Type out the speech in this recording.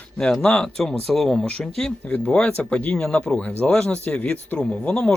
На цьому силовому шунті відбувається падіння напруги в залежності від струму. Воно може